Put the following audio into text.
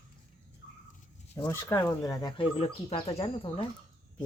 নমস্কার বন্ধুরা, দেখো এগুলো কি পাতা জানো তোমরা?